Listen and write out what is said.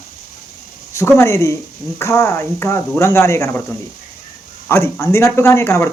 సుఖం అనేది ఇంకా ఇంకా దూరంగానే కనబడుతుంది. అది అందినట్టుగానే కనబడుతుంది.